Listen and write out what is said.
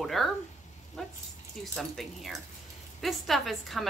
Let's do something here. This stuff is coming.